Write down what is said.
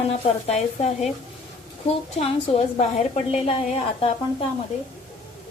परतायचं आहे. खूप छान सुवास बाहेर पडलेला आहे. आता आपण त्यामध्ये